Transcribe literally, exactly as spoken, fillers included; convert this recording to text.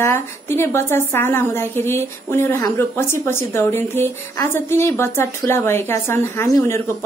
तिनै बच्चा साना हुँदाखेरि उनीहरू हाम्रो पछि पछि दौडिन्थे। आज तिनै बच्चा ठूला भएका छन्, हामी उनीहरूको।